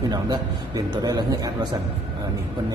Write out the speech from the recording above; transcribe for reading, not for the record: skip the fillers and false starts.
พี่น้องเด้อเล่นตัวได้แล้วให้แอดว่าสั่นนี่เพิ่น